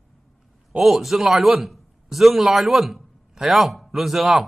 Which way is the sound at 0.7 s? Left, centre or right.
Centre.